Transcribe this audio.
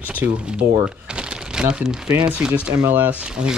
H2 bore. Nothing fancy, just MLS. I think